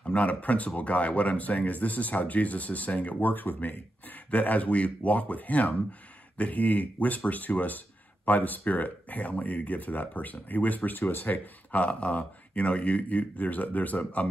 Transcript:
I'm not a principle guy. What I'm saying is this is how Jesus is saying it works with me, that as we walk with him, that he whispers to us by the Spirit, hey, I want you to give to that person. He whispers to us, hey, you know, there's a